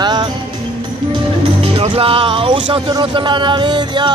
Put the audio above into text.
Náttúrulega ósáttur náttúrulega við, já,